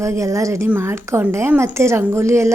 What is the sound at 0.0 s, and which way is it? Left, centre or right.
Speech, right.